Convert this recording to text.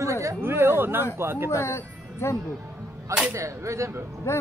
上を何個開けたで。全部。開けて上全部。